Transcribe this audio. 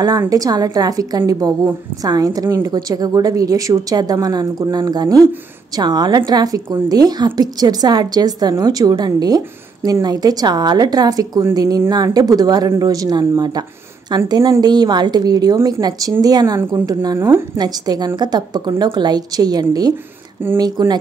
అంటే చాలా ట్రాఫిక్ అండి బాబు. సాయంత్రం ఇంటికి వచ్చాక కూడా వీడియో షూట్ చేద్దామని అనుకున్నాను, కానీ చాలా ట్రాఫిక్ ఉంది. ఆ పిక్చర్స్ యాడ్ చేస్తాను చూడండి. నిన్నైతే చాలా ట్రాఫిక్ ఉంది, నిన్న అంటే బుధవారం రోజున అనమాట. అంతేనండి, ఇవాళ వీడియో మీకు నచ్చింది అని అనుకుంటున్నాను. నచ్చితే కనుక తప్పకుండా ఒక లైక్ చేయండి. మీకు.